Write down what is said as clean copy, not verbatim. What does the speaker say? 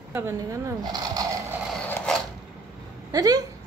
बनेगा ना। अरे।